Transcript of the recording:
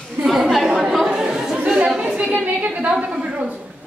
I don't know. So that means we can make it without the computer also.